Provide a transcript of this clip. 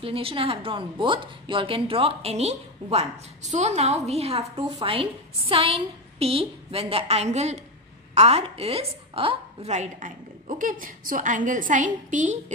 Explanation, I have drawn both. You all can draw any one. So now we have to find sine P when the angle R is a right angle. Okay, so angle sine P